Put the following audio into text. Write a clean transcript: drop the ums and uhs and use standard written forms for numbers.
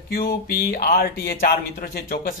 Q, P, R, T એ ચાર મિત્રો છે ચોક્કસ.